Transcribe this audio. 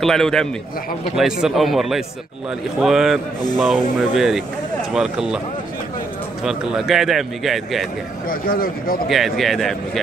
الله على ولد عمي، الله يسر الأمور، الله يسر الله. الاخوان اللهم بارك، تبارك الله تبارك الله. قاعد عمي، قاعد قاعد قاعد قاعد قاعد عمي قاعد.